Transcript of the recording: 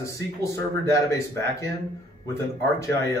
A SQL Server database backend with an ArcGIS